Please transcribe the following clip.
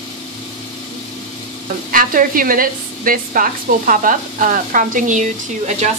After a few minutes, this box will pop up, prompting you to adjust.